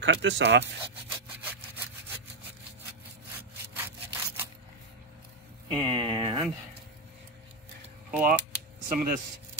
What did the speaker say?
Cut this off and pull out some of this